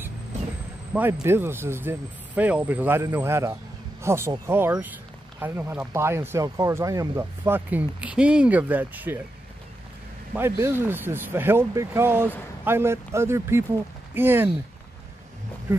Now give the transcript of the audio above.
My businesses didn't fail because I didn't know how to hustle cars. I didn't know how to buy and sell cars. I am the fucking king of that shit. My businesses failed because I let other people in who